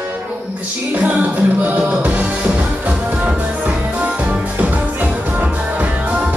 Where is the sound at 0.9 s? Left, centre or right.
Right.